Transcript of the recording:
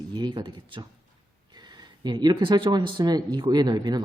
2a가 되겠죠. 예, 이렇게 설정하셨으면 이거의 넓이는